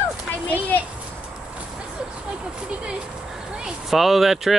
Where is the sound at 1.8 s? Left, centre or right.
Centre.